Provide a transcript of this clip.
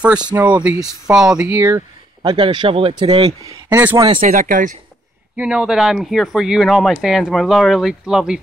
First snow of the fall of the year. I've got to shovel it today. And I just want to say that, guys, you know that I'm here for you and all my fans and my lovely, lovely.